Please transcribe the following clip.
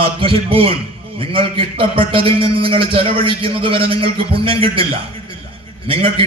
തുഹിബ്ബൂൻ, നിങ്ങൾക്ക് ഇഷ്ടപ്പെട്ടതിൽ നിന്ന് നിങ്ങൾ ചെലവഴിക്കുന്നത് വരെ നിങ്ങൾക്ക് പുണ്യം കിട്ടില്ല. നിങ്ങൾക്ക്.